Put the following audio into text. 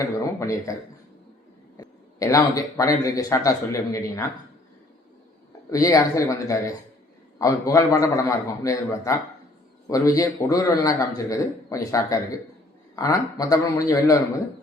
பேரும் பண்ணியிருக்காரு. எல்லாம் ஓகே. படம் எப்படி இருக்குது ஷார்ட்டாக சொல்லு அப்படின்னு கேட்டிங்கன்னா, விஜய் அரசியலுக்கு வந்துட்டார், அவர் புகழ் பாட்ட படமாக இருக்கும் அப்படின்னு எதிர்பார்த்தா ஒரு விஜய் கொடூர வில்லனாக காமிச்சிருக்கிறது கொஞ்சம் ஷாக்காக இருக்குது. ஆனால் மொத்த படம் முடிஞ்சு வெளில வரும்போது.